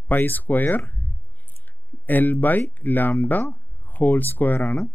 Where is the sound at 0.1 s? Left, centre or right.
Left.